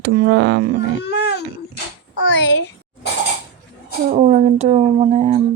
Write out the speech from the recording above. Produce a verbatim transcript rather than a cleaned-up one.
তোমরা মানে তো ওরা কিন্তু মানে।